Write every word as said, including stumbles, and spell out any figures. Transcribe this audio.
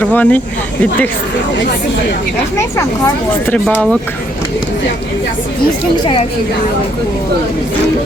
Червоний від тих It's made from cardboard. Стрибалок. These things are actually really cool.